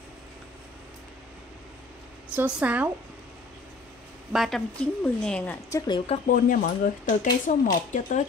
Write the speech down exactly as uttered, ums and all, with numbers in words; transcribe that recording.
Số sáu ba trăm chín mươi ngàn ạ, à. Chất liệu carbon nha mọi người. Từ cây số một cho tới.